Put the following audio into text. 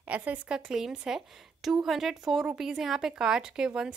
ऐसा इसका क्लेम्स है। 204 रुपीज़ यहाँ पे काट के 1।